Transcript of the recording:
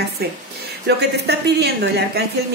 Fe. Lo que te está pidiendo el arcángel